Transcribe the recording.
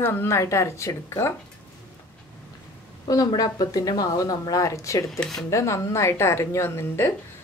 നന്നായിട്ട് അരച്ചെടുക്കുക. അപ്പോൾ നമ്മുടെ അപ്പത്തിന്റെ മാവ് നമ്മൾ അരച്ചെടുത്തിട്ടുണ്ട്. നന്നായിട്ട് അരഞ്ഞു വന്നിട്ടുണ്ട്.